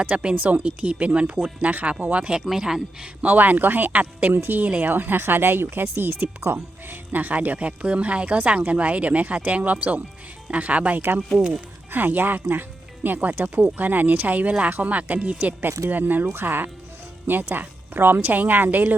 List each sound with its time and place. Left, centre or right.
0.0 s speech: right
2.4 s speech: centre
3.2 s a woman's voice: right
11.9 s a woman's voice: right
15.9 s a woman's voice: right